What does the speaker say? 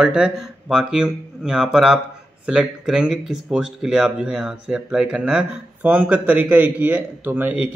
है। बाकी यहाँ पर आप सिलेक्ट करेंगे किस पोस्ट के लिए आप जो है यहाँ से अप्लाई करना है। फॉर्म का तरीका एक ही है, तो मैं एक